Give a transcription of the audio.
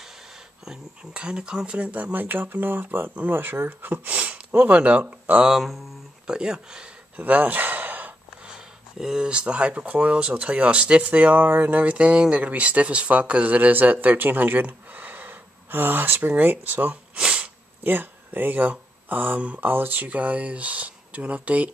I'm kind of confident that might drop off, but I'm not sure. We'll find out. But yeah, that is the Hypercoils. I'll tell you how stiff they are and everything. They're going to be stiff as fuck because it is at 1300 spring rate. So yeah, there you go. I'll let you guys do an update.